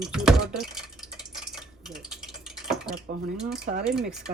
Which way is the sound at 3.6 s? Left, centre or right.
Right.